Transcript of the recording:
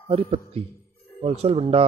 हरिपत्ती wholesale Bhandar.